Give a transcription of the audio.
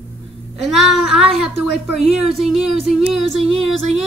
And I have to wait for years and years and years and years and years.